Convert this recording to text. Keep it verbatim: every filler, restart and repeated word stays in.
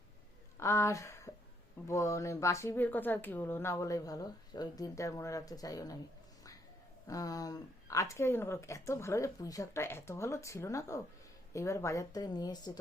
আর মানে বাসি বিয়ের কথা আর কি বলবো, না বলাই ভালো, ওই দিনটা আর মনে রাখতে চাইও না আমি। আজকে এত ভালো যে পুঁই শাকটা এত ভালো ছিল না গো, এবার বাজার থেকে নিয়ে এসেছি।